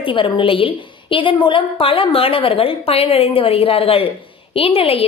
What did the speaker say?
வரும் நிலையில் இதன் மூலம் பல மாணவர்கள் பயனடைந்து வருகிறார்கள். இந்நிலையில்.